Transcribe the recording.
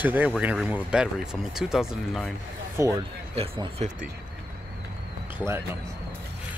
Today we're going to remove a battery from a 2009 Ford F-150 Platinum.